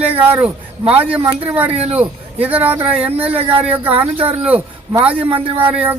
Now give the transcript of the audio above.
గారు, మాజీ మంత్రివర్యులు, ఇతరత్ర ఎమ్మెల్యే గారి యొక్క అనుచరులు, మాజీ మంత్రి వారి యొక్క.